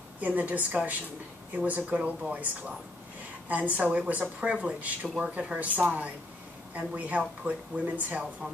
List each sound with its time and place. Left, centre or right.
0.2 s speech: right
3.4 s speech: right